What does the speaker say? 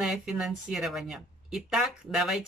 Финансирование. Итак, давайте.